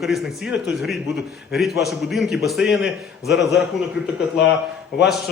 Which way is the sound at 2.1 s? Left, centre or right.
Centre.